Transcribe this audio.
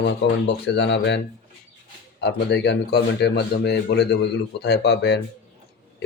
আমার কমেন্ট বক্সে জানাবেন। আপনাদেরকে আমি কমেন্টের মাধ্যমে বলে দেবো এগুলো কোথায় পাবেন।